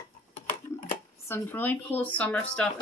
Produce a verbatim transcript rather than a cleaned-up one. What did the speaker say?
Some really cool summer stuff.